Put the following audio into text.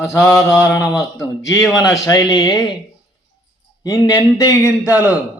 ಅಸಾಧಾರಣ ವಸ್ತು ಜೀವನ ಶೈಲಿ ಹಿಂದೆಂದಿಗಿಂತಲೂ.